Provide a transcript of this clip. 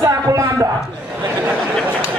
Kulanda.